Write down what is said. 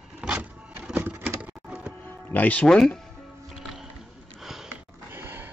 Nice one.